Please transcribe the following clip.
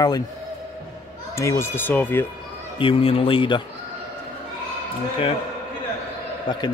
He was the Soviet Union leader. Okay. Back in